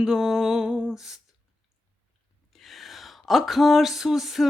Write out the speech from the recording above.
Dost. Akarsu.